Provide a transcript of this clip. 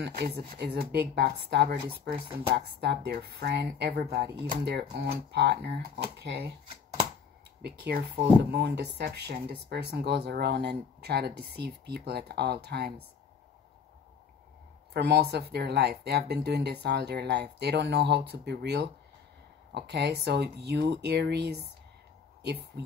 is a big backstabber. This person backstab their friend, everybody, even their own partner, okay? Be careful, the moon deception. This person goes around and try to deceive people at all times. For most of their life. They have been doing this all their life. They don't know how to be real. Okay, so you, Aries, if